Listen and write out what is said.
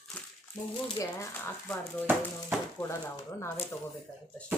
ಮಗುಗೆ ಹಾಕ್ಬಾರ್ದು ಏನು ಅಂತ ಕೊಡಲ್ಲ ಅವರು, ನಾವೇ ತೊಗೋಬೇಕಾಗುತ್ತೆ ಅಷ್ಟೇ.